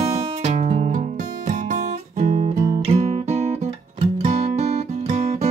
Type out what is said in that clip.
(no speech)